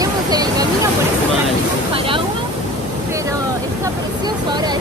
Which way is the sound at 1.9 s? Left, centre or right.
Centre.